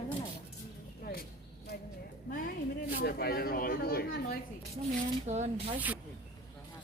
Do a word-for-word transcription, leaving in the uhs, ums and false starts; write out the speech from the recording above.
ไม่ไม่ได้ร้อย ใบละร้อยด้วย ห้าร้อยสิ ไม่แม่นเกินร้อยสิบ